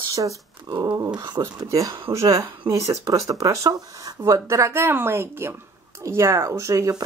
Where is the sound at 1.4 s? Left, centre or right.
Right.